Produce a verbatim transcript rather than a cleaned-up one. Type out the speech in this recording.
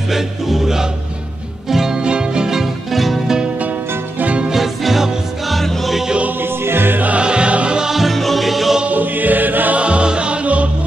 Ventura. Pues ir a buscarlo, que yo quisiera, lo que yo pudiera.